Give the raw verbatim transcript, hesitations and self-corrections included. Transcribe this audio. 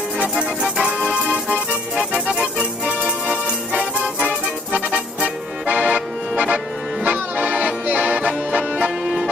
(no speech)